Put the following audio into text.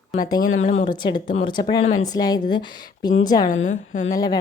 മത്തങ്ങ നമ്മൾ മുറിച്ചപ്പോഴാണ് മനസ്സിലായത് പിഞ്ചാണെന്ന്. നല്ല.